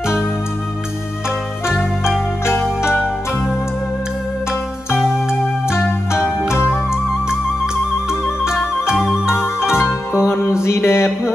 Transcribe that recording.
Còn gì đẹp.